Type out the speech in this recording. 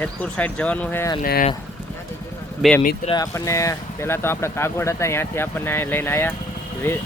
Jetpur side જવાનું છે અને બે મિત્ર આપણને પહેલાં તો આપણે કાગવડ હતા, ત્યાંથી આપણને અહીં લઈને આવ્યા.